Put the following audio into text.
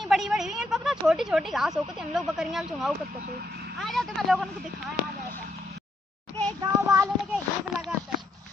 बड़ी बड़ी हुई है, पर पता छोटी छोटी घास हो हम लोग बकरियां चुंगाऊ करते थे। आ जाओ तो मैं लोगों को दिखाया आ जाता के गांव वालों ने के ये लगा था।